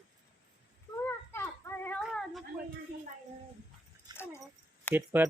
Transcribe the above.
หนูอยากกลับไปแล้วอ่ะหนูปวดฉี่ ปิดเปิด